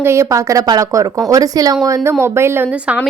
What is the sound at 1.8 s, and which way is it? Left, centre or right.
Speech, right.